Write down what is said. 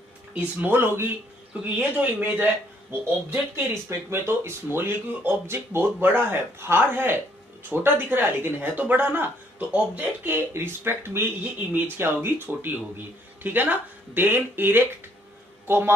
Small होगी, क्योंकि ये जो इमेज है वो ऑब्जेक्ट के रिस्पेक्ट में तो स्मॉल ही, क्योंकि ऑब्जेक्ट बहुत बड़ा है, फार है, छोटा दिख रहा है लेकिन है तो बड़ा ना, तो ऑब्जेक्ट के रिस्पेक्ट में ये इमेज क्या होगी, छोटी होगी, ठीक है ना। Then erect,